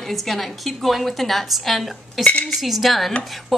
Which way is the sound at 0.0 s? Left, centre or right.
Centre.